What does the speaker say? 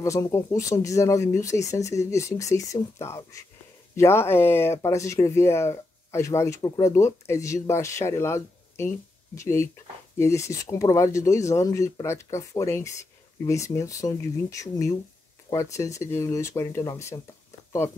Aprovação do concurso são 19.675,06 centavos. Já para se inscrever as vagas de procurador, é exigido bacharelado em Direito e exercício comprovado de 2 anos de prática forense. Os vencimentos são de 21.472,49 centavos. Tá top.